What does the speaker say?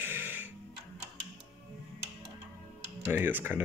Ja, hier ist keine.